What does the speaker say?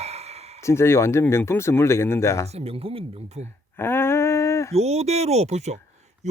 진짜 이 완전 명품 선물 되겠는데. 진짜 명품인 명품. 아. 요대로 보십시오.